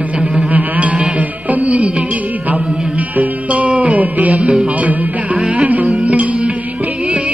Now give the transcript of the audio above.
Trà phân nhị hồng tô điểm màu đa.